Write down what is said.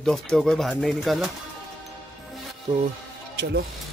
2 हफ्ते हो गए बाहर नहीं निकाला, तो चलो।